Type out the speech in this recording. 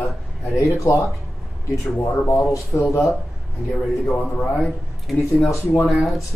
At 8 o'clock. Get your water bottles filled up and get ready to go on the ride. Anything else you want to add, Steve?